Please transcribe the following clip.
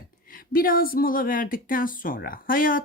Biraz mola verdikten sonra hayat.